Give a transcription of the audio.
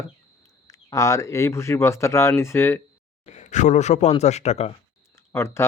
আর এই ভুসির বস্তাটা নিচে 1650 টাকা, অর্থাৎ।